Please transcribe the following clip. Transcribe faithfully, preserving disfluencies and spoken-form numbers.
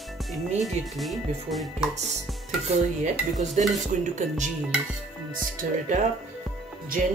immediately before it gets thicker yet, because then it's going to congeal. And stir it up gently.